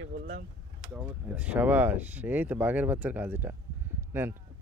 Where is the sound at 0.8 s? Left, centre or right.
Centre.